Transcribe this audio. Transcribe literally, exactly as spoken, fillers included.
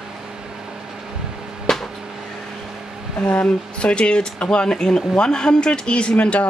Um, so I did one in one hundred easy mandala.